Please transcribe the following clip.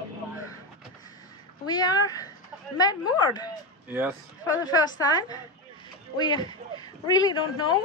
We are Medmord. Yes. For the first time. We really don't know.